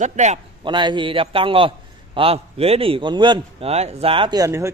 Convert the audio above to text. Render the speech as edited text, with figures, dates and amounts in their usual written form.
Rất đẹp. Con này thì đẹp căng rồi. Ghế nỉ còn nguyên. Đấy, giá tiền thì hơi.